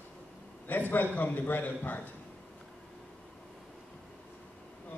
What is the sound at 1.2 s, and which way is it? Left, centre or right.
Speech, left.